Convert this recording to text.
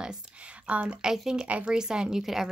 I think every scent you could ever